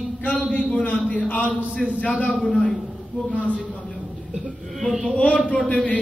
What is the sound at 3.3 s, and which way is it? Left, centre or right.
Speech, left.